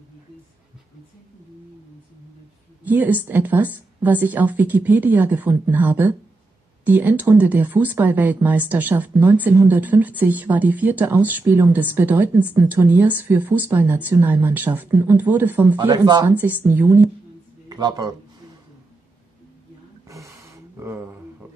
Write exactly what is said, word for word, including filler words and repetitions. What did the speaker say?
Hier ist etwas, was ich auf Wikipedia gefunden habe. Die Endrunde der Fußball-Weltmeisterschaft neunzehnhundertfünfzig war die vierte Ausspielung des bedeutendsten Turniers für Fußballnationalmannschaften und wurde vom Alexa, vierundzwanzigsten Juni Klappe. Äh.